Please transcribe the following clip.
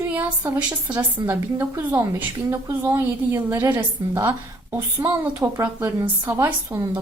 Dünya Savaşı sırasında 1915-1917 yılları arasında Osmanlı topraklarının savaş sonunda